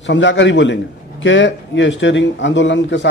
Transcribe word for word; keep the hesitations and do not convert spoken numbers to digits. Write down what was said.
समझाकर ही बोलेंगे कि ये स्टीयरिंग आंदोलन के साथ।